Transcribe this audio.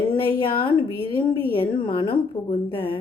என்னையான் விரும்பி என் மனம் புகுந்த.